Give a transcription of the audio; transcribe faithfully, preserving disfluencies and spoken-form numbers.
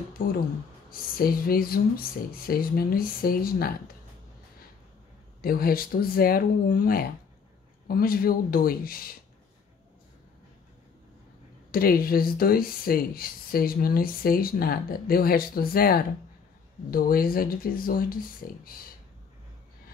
Por um. seis vezes um, seis. seis menos seis, nada. Deu resto zero, um é. Vamos ver o dois. três vezes dois, seis. seis menos seis, nada. Deu resto zero? dois é divisor de seis.